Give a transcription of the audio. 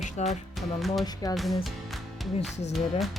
Arkadaşlar, kanalıma hoş geldiniz. Bugün sizlere